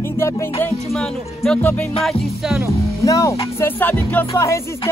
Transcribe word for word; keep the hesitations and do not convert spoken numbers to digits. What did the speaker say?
Independente, mano, eu tô bem mais insano. Não, cê sabe que eu sou resistente.